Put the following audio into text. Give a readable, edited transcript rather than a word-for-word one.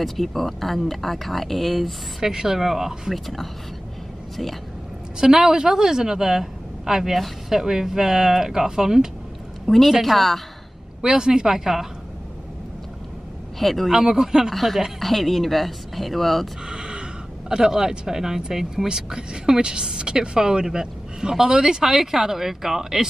People, and our car is officially wrote off. Written off. So yeah. So now, as well as another IVF that we've got a fund, we need a car. We also need to buy a car. Hate the And we're going on holiday. I hate the universe. I hate the world. I don't like 2019. Can we just skip forward a bit? Yeah. Although this hire car that we've got is